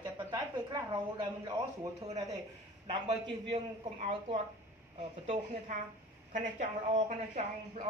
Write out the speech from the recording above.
តែប៉ុន្តែពេលខ្លះរោលដែលមិនល្អស្រួលធ្វើដែរទេ ដើម្បីជៀសវាងកុំឲ្យគាត់បន្ទោសគ្នាថាខាងនេះចង់ល្អ ខាងនេះចង់ល្អ។